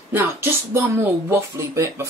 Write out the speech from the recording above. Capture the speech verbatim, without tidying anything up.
Now, just one more waffly bit before.